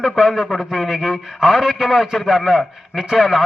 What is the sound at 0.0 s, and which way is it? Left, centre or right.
A man's voice, centre.